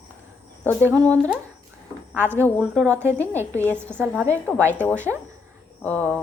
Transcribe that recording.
তো দেখুন বন্ধুরা, আজকে উল্টো রথের দিন একটু স্পেশালভাবে একটু বাড়িতে বসে।